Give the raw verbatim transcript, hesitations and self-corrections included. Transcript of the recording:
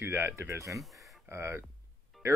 To that division. Uh,